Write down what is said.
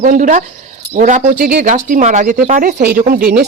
বন্ধুরা, গোড়া পচে গিয়ে গাছটি মারা যেতে পারে, সেই রকম ড্রেনেজ।